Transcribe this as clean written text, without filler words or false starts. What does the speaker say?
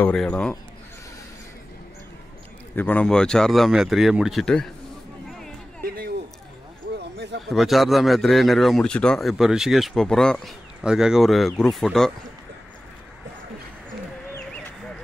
ஒரு இடம். இப்போ நம்ம சார்தாம் யாத்திரையை முடிச்சுட்டு, இப்போ சார்தாம் யாத்திரையை நிறைவாக முடிச்சிட்டோம். இப்போ ரிஷிகேஷ் போகிறோம். அதுக்காக ஒரு குரூப் ஃபோட்டோ.